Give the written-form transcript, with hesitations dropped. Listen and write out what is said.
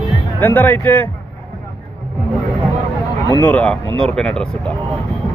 ഇതെന്താ റേറ്റ്? 300. ആ, 300 റുപ്യേന്റെ ഡ്രസ്സ് ഇട്ടാ.